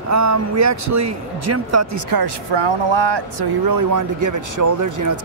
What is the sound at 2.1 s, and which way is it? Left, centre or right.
Speech, right.